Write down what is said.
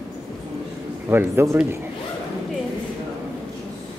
Валь, добрый день. Привет.